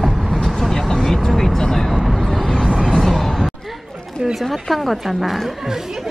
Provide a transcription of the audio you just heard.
북촌이 약간 위쪽에 있잖아요. 그래서 요즘 핫한 거잖아.